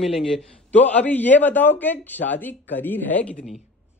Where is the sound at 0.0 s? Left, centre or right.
Centre.